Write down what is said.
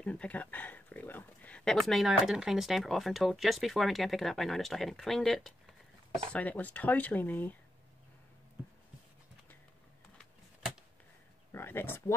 Didn't pick up very well. That was me though. I didn't clean the stamper off until just before I went to go and pick it up. I noticed I hadn't cleaned it. So that was totally me. Right, that's